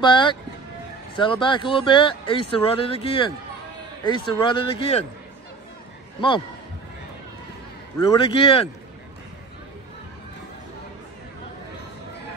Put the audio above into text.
Back. Settle back a little bit. Easton, run it again. Easton, run it again. Come on. Reel it again.